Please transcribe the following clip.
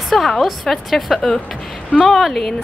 Soho House för att träffa upp Malin.